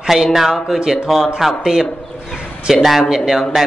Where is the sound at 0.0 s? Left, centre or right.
Centre.